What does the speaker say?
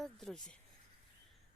Так, друзі.